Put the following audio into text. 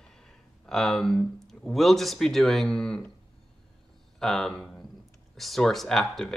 We'll just be doing source activate.